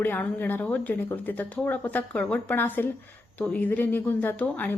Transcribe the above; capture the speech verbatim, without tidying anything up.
आणून घेणार आहोत, जेणेकरून तिथं थोडा पता कडवटपणा असेल तो इझिली निघून जातो आणि.